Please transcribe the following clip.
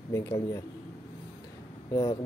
bengkelnya. Nah,